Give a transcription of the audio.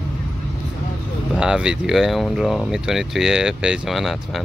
و ویدیوی اون رو می‌تونید توی page من حتما.